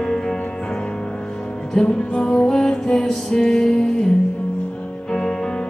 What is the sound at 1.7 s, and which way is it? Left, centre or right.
Music, centre.